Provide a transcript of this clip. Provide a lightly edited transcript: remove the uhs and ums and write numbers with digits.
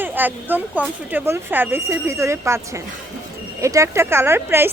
একদম কমফোর্টেবল ফ্যাব্রিক্সের ভিতরে পাচ্ছেন। এটা একটা কালার, প্রাইস।